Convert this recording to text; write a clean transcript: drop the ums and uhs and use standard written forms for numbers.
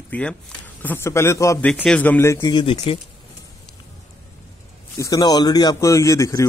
है। तो सबसे पहले तो आप देखिए इस गमले की, ये देखिए इसके अंदर ऑलरेडी आपको ये दिख रही।